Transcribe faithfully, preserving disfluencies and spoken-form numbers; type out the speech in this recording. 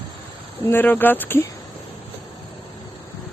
Nerogatki.